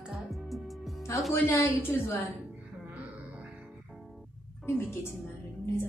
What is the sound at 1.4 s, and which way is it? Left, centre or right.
Speech, left.